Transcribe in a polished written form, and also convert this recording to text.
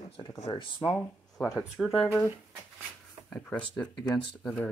So I took a very small flathead screwdriver, I pressed it against the very